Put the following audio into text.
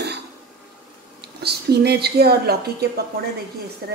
Spinach के और लौकी के पकौड़े देखिए इस तरह।